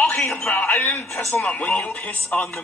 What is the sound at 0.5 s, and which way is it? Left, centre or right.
Speech, left.